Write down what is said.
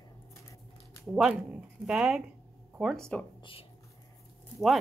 1 bag cornstarch. 1.